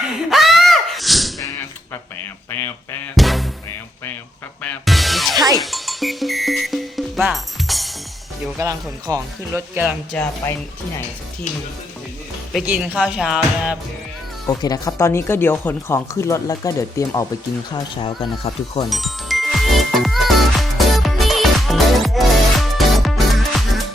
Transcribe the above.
ไม่ใช่ บ้า เดี๋ยวกำลังขนของขึ้นรถกำลังจะไปที่ไหนสักที่หนึ่งไปกินข้าวเช้านะครับ โอเคนะครับ ตอนนี้ก็เดี๋ยวขนของขึ้นรถแล้วก็เดี๋ยวเตรียมออกไปกินข้าวเช้ากันนะครับทุกคน